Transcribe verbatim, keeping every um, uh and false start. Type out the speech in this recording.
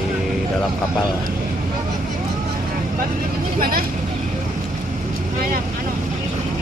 Di dalam kapal. Ini di mana?